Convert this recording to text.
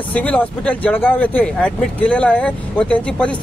Civil hospital Jalgaon येथे admit केलेलं आहे व त्यांची परिस्थिती.